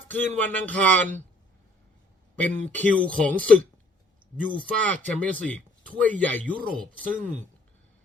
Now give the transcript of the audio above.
คืนวันอังคาร เป็นคิวของศึก ยูฟ่าแชมเปี้ยนส์ลีกถ้วยใหญ่ยุโรปซึ่ง